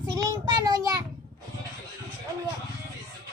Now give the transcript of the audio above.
Siling pa no niya. Unya.